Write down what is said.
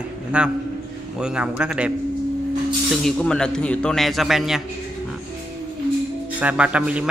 Thấy không? Mùi ngọc rất là đẹp. Thương hiệu của mình là thương hiệu Tone Japan nha. Size 300mm.